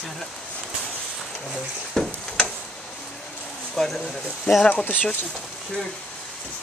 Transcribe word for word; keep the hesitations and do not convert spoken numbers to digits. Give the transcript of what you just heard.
May ara ko to shorts. Shirt.